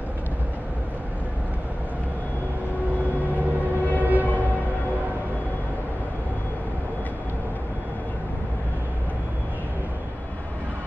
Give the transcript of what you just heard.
(no speech)